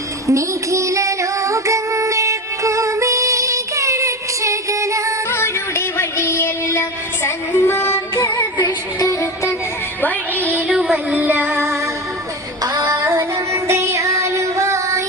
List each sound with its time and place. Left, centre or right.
0.3 s female singing: right
5.3 s music: left
8.6 s music: left
10.7 s music: centre
11.1 s music: right
12.8 s music: right